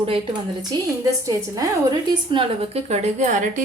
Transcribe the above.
சூடாயிட்டு வந்துடுச்சு. இந்த ஸ்டேஜில் 1 டீஸ்பூன் அளவுக்கு கடுகு, அரை.